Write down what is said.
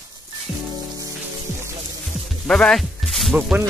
By by. भोक पनि।